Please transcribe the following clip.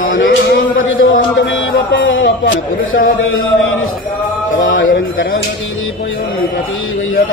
पतितोऽहं त्वमेव पाप पुरुषो देहि मे। तवायरन्तरज्योतिदीपयं प्रतिगृह्यतां।